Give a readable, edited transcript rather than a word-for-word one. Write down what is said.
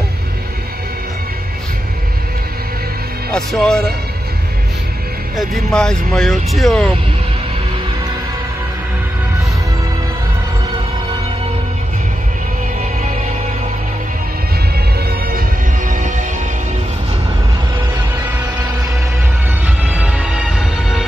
A senhora é demais, mãe, eu te amo.